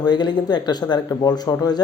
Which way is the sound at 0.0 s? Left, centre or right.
Centre.